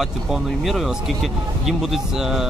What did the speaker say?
Повною мірою, оскільки їм будуть.